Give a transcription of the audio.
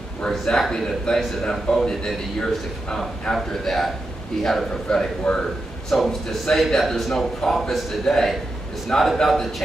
Were exactly the things that unfolded in the years to come after that. He had a prophetic word. So to say that there's no prophets today, it's not about the change.